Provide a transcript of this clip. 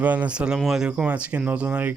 আসসালামু আলাইকুম। আজকে নতুন।